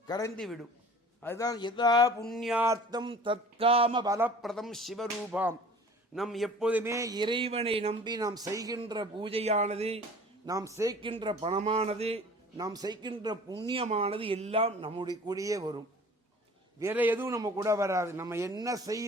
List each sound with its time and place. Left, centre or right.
0.3 s speech: centre
2.2 s a man's voice: centre
4.4 s a man's voice: centre; by 10.0 s right
10.4 s a man's voice: centre
16.8 s a man's voice: centre